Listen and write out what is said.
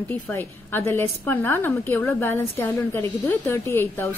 25. அதை லெஸ் பண்ணா நமக்கு எவ்வளவு balance carry down கிடைக்குது? 38,000.